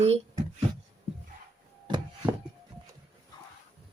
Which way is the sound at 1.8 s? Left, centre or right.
Centre.